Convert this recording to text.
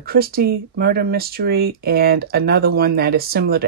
Christie murder mystery and another one that is similar to